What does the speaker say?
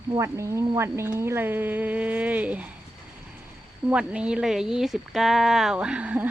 งวดนี้งวดนี้เลย งวดนี้เลย29